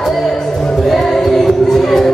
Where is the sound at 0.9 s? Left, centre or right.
Centre.